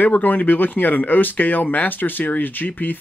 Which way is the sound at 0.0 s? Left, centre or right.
Left.